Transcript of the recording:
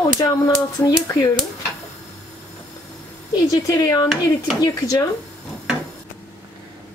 Ocağımın altını yakıyorum. İyice tereyağını eritip yakacağım.